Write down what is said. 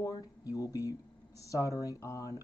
Board, you will be soldering on